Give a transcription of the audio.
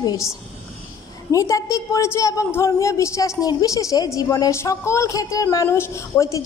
নৃতাত্ত্বিক পরিচয় এবং ধর্মীয় বিশ্বাস নির্বিশেষে জীবনের সকল ক্ষেত্রের মানুষ ঐতিহ্য।